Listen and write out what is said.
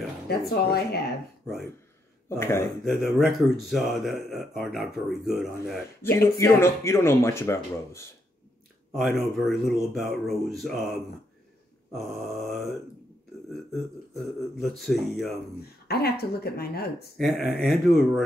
That's all I have. Right. Okay. The records that are not very good on that. So you don't know much about Rose. I know very little about Rose. Let's see. I'd have to look at my notes. Andrew.